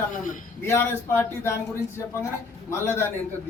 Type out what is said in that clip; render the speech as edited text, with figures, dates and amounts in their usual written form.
అన్నారు. BRS party దాని గురించి చెప్పగానే మళ్ళీ దాన్ని వెనక.